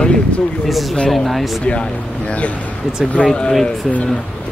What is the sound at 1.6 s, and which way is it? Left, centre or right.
Speech, left.